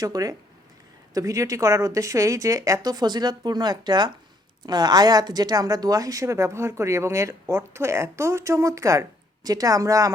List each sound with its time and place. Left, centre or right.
0.0 s a woman's voice: right